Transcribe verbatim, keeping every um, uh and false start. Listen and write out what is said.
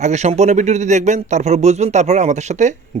আগে সম্পূর্ণ ভিডিওটি দেখবেন, তারপরে বুঝবেন, তারপরে আমাদের সাথে।